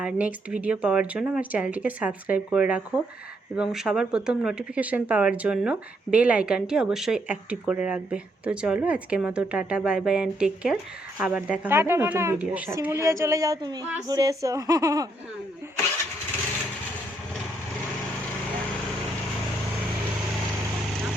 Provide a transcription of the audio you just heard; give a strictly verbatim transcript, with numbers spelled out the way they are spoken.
আর next video পাওয়ার জন্য আমার চ্যানেলটিকে সাবস্ক্রাইব করে রাখো এবং সবার প্রথম নোটিফিকেশান পাওয়ার জন্য বেল আইকনটি অবশ্যই অ্যাক্টিভ করে রাখবে। তো চলো আজকের মতো tata, bye bye and take care. আবার দেখা হবে নতুন ভিডিওর সাথে। শিমুলিয়া চলে যাও তুমি, ঘুরে এসো।